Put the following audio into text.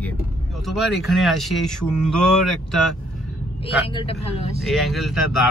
যতবার এখানে আসি এই সুন্দর একটা এই অ্যাঙ্গেলটা ভালো আসে, এই অ্যাঙ্গেলটা।